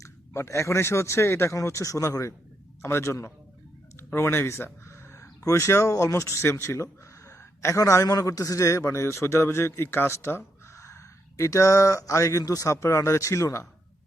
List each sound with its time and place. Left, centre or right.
0.0 s a man's voice: left